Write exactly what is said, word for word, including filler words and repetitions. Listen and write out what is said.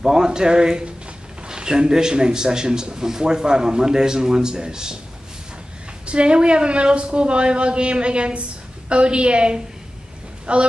Voluntary conditioning sessions from four to five on Mondays and Wednesdays. Today we have a middle school volleyball game against O D A. A